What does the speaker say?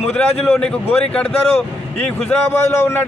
ముదిరాజులు నీకు గోరి కడతారు. ఈ హుజూరాబాద్లో ఉన్న.